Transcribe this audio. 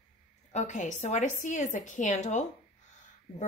Okay, so what I see is a candle.